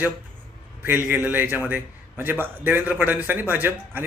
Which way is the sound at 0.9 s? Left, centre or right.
Right.